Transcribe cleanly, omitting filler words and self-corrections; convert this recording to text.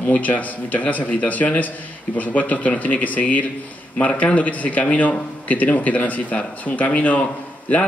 Muchas, muchas gracias, felicitaciones, y por supuesto esto nos tiene que seguir marcando que este es el camino que tenemos que transitar. Es un camino largo.